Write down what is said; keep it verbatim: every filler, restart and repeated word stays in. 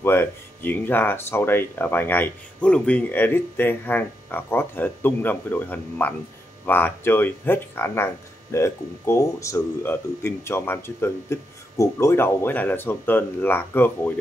Về diễn ra sau đây vài ngày, huấn luyện viên Erik ten Hag có thể tung ra một cái đội hình mạnh và chơi hết khả năng để củng cố sự tự tin cho Manchester United. Cuộc đối đầu với lại là Southampton là cơ hội.